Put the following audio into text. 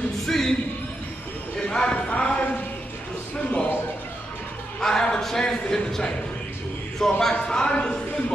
Can see, if I time the spin ball, I have a chance to hit the chain. So if I time the spin